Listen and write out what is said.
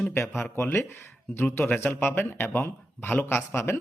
ব্যবহার করলে দ্রুত রেজাল্ট পাবেন এবং ভালো কাজ পাবেন।